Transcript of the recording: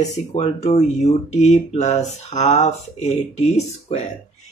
S equal to ut plus half at square.